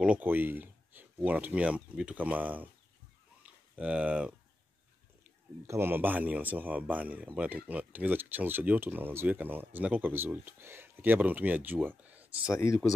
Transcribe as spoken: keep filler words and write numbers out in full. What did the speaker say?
Loko hii huwa wanatumia vitu kama uh, kama mabani, wanasema kama mabani ambayo unatengeneza chanzo cha joto na unaziweka na zinakauka vizuri tu, lakini hapa tumetumia jua. Sasa ili kuweza.